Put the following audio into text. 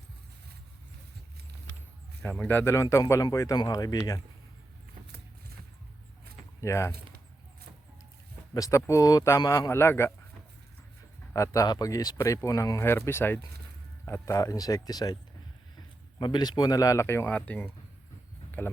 Yan, magdadalawang taon pa lang po ito, mga kaibigan. Yan. Basta po tama ang alaga at pag-i-spray po ng herbicide at insecticide, mabilis po nalalaki yung ating.